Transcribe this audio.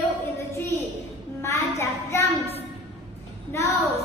In the tree. My Jack jumps. No.